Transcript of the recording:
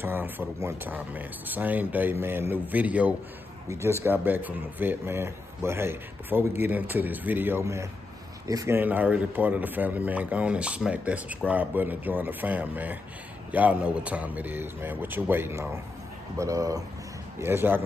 Time for the one time, man. It's the same day, man. New video. We just got back from the vet, man. But hey, before we get into this video, man, if you ain't already part of the family, man, go on and smack that subscribe button and join the fam, man. Y'all know what time it is, man, what you're waiting on. But yeah, as y'all can